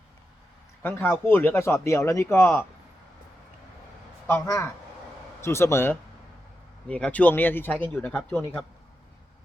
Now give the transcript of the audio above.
ค้างคาวคู่เหลือกระสอบเดียวแล้วนี่ก็ ตองห้า สู่เสมอ นี่ครับช่วงนี้ที่ใช้กันอยู่นะครับ ช่วงนี้ครับ